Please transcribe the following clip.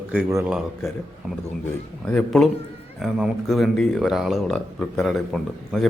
ഒക്കെ ഇവിടെയുള്ള ആൾക്കാർ നമ്മുടെ അടുത്ത് ചോദിക്കും. അത് എപ്പോഴും നമുക്ക് വേണ്ടി ഒരാൾ ഇവിടെ പ്രിപ്പയർ ആയിട്ട്. എന്നുവെച്ചാൽ.